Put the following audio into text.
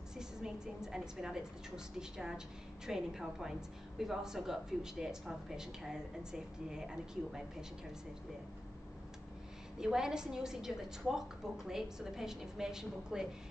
Sisters meetings, and it's been added to the Trust discharge training PowerPoint. We've also got future dates planned for patient care and safety day and acute med patient care and safety day. The awareness and usage of the TWOC booklet, so the patient information booklet,